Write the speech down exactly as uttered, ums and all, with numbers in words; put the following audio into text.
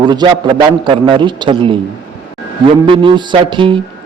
ऊर्जा प्रदान करणारी ठरली. एम बी न्यूजसाठी.